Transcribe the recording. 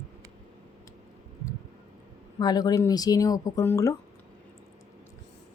ভালো করে মিশিয়ে নেব উপকরণগুলো।